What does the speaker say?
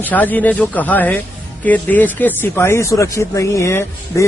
शाह जी ने जो कहा है कि देश के सिपाही सुरक्षित नहीं है, देश।